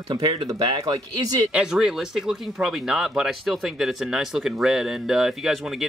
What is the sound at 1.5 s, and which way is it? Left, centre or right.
Speech, centre.